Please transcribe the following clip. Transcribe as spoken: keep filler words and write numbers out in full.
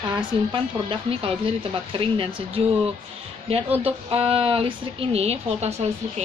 Uh, simpan produk nih kalau bisa di tempat kering dan sejuk. Dan untuk uh, listrik ini, voltase listriknya.